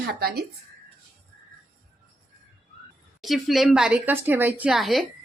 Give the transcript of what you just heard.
हातानेच. ची फ्लेम बारीकच ठेवायची आहे.